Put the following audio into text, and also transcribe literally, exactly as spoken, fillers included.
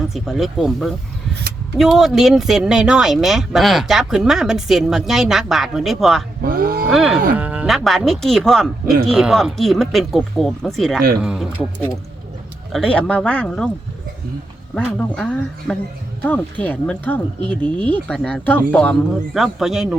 สิก็เลยก้มเบิ่ง อยู่ดินเส้นน้อยๆแหมบัด อ่า จับขึ้นมามันเส้นบักใหญ่หนักบาทเหมือนได้พอ อืมหนักบาทไม่กี่พร้อมไม่กี่พร้อมกี่มันเป็นกบๆจังซี่ล่ะ เออ เป็นกบๆก็เลยเอามาวางลง วางลงอ้ามันท่องแขนมันท่องอีหลีปะนะท่องปลอมเราปะใหญ่หนู